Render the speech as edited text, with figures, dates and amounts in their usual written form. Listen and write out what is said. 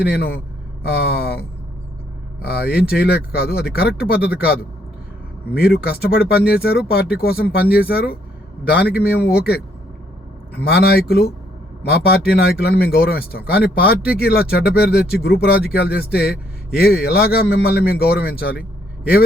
నేను ఏం చేయలేక కాదు, అది కరెక్ట్ పద్ధతి కాదు. మీరు కష్టపడి పనిచేశారు, పార్టీ కోసం పనిచేశారు, దానికి మేము ఓకే, మా నాయకులు మా పార్టీ నాయకులను మేము గౌరవిస్తాం. కానీ పార్టీకి ఇలా చెడ్డ పేరు తెచ్చి గ్రూప్ రాజకీయాలు చేస్తే ఎలాగా మిమ్మల్ని మేము గౌరవించాలి? ఏ